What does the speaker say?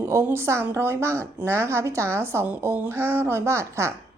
องค์300 บาทนะคะพี่จ๋า2องค์500 บาทค่ะ